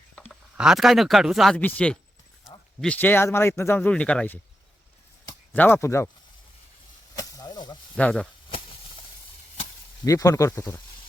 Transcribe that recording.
आज काय न काढूच, आज बिस्सी आहे, बिस्सी आहे आज. मला इथनं जाऊन जुळणी करायची. जाऊ आपण, जाऊ जाऊ जाऊ. मी फोन करतो तुला.